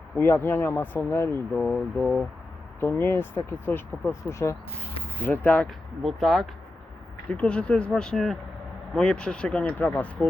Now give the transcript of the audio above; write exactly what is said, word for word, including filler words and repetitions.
Ujawniania masonerii, do, do, to nie jest takie coś po prostu, że, że tak, bo tak, tylko że to jest właśnie moje przestrzeganie prawa.